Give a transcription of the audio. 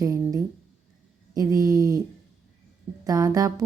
చేయండి. ఇది దాదాపు.